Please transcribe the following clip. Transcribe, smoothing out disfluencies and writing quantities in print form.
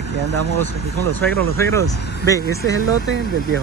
Ya andamos aquí con los suegros, los suegros. Ve, este es el lote del viejo.